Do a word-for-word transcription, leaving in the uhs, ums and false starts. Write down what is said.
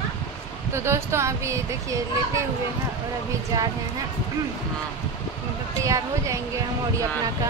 तो दोस्तों अभी देखिए लेटे हुए हैं और अभी जा रहे हैं, मतलब तैयार हो जाएंगे हम और ये अपना काम।